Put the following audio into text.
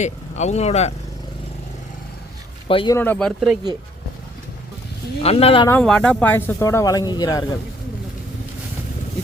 அவங்களோட பையனோட பர்த்டேக்கு அன்னதானம் வடை பாயசத்தோட வழங்குகிறார்கள்.